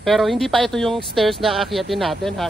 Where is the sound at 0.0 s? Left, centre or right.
Centre.